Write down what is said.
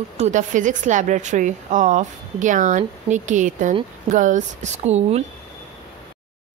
To the physics laboratory of Gyan Niketan Girls School.